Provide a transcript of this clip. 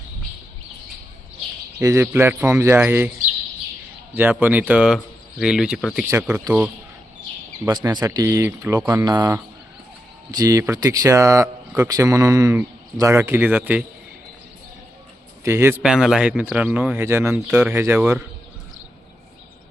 हे जे प्लॅटफॉर्म जे आहे, जे आपण इथं रेल्वेची प्रतीक्षा करतो, बसण्यासाठी लोकांना जी प्रतीक्षा कक्ष म्हणून जागा केली जाते, ते हेच पॅनल आहेत मित्रांनो. ह्याच्यानंतर ह्याच्यावर.